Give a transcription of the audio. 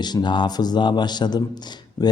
Yaşında hafızlığa başladım ve.